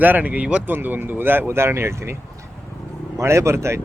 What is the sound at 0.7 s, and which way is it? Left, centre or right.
Speech, right.